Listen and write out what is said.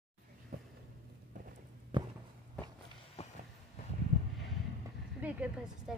It'd be a good place to stay.